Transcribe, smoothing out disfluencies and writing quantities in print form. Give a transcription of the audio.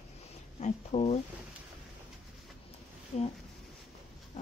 I pull it. Yeah.